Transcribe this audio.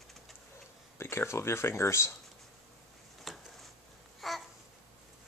Be careful of your fingers.